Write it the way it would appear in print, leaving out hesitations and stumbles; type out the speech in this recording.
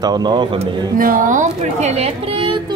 Novamente. Não, porque ele é preto.